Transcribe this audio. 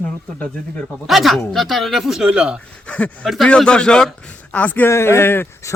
উত্তরটা যে দিবে পাবো। আচ্ছা, তার এটা প্রশ্ন হইলো। প্রিয় দর্শক, আজকে।